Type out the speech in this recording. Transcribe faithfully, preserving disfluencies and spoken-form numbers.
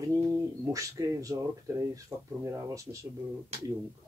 První mužský vzor, který fakt pro mě dával smysl, byl Jung.